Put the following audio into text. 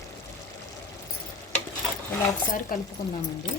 ఇలా ఒకసారి కలుపుకుందామండి.